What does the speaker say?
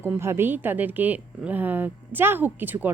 এরকমভাবেই তাদেরকে যা হোক কিছু।